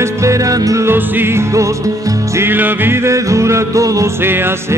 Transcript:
Esperan los hijos, si la vida es dura todo se hace.